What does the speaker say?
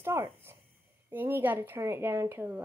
Starts. Then you got to turn it down to